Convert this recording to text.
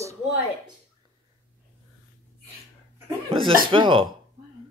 What? What does that spell?